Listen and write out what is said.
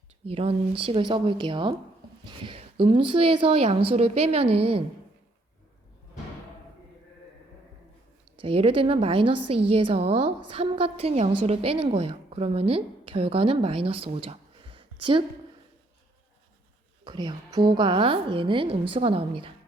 이런 식을 써볼게요. 음수에서 양수를 빼면은, 자, 예를 들면 마이너스 2에서 3 같은 양수를 빼는 거예요. 그러면은 결과는 마이너스 5죠. 즉, 그래요. 부호가 얘는 음수가 나옵니다.